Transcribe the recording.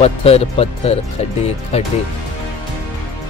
पत्थर पत्थर, खड्डे खड्डे।